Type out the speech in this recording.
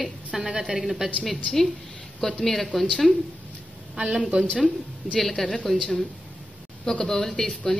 సన్నగా తరిగిన పచ్చిమిర్చి, కొత్తిమీర కొంచెం, అల్లం కొంచెం, జీలకర్ర కొంచెం. ఒక బౌల్ తీసుకొని.